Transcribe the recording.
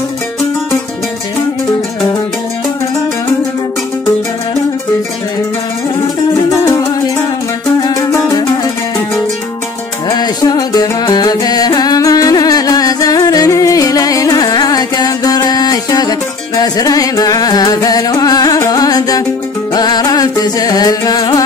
الشوق ما فيها من لا زارني ليلى كبر الشوق مسري مع في الورده عرفت سلمى.